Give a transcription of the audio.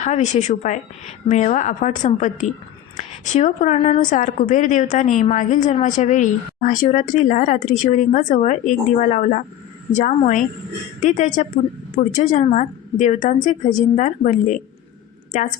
हा विशेष उपाय, मिळवा अफाट संपत्ती. शिवपुराणानुसार कुबेर देवताने मागील जन्माच्या वेळी महाशिवरात्रीला रात्री शिवलिंगाजवळ एक दिवा लावला, ज्यामुळे ते त्याच्या पुढच्या जन्मात देवतांचे खजिनदार बनले. त्याच.